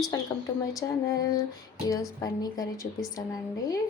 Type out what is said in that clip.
Welcome to my channel. ఈరోజు paneer curry చూపిస్తానండి.